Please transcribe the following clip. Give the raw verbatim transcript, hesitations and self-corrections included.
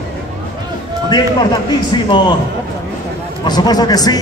Un día importantísimo. Por supuesto que sí.